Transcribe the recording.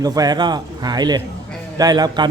กาแฟก็หายเลย ได้รับการ